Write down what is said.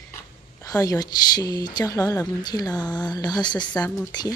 Ho yuav tsis coj hlob lawv mus ncig los lawv ho xav xav mus thiab.